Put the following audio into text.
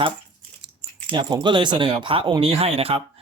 ครับ เนี่ยผมก็เลยเสนอพระองค์นี้ให้นะครับ